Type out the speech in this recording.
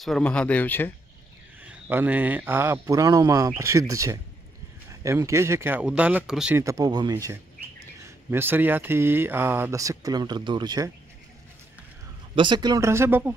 મહાદેવ છે અને આ પુરાણોમાં પ્રસિદ્ધ છે. એમ કહે છે કે આ ઉદ્દાલક ઋષિની તપોભૂમિ છે. મેસરિયાથી આ 10 કિલોમીટર દૂર છે. 10 કિલોમીટર હશે બાપુ?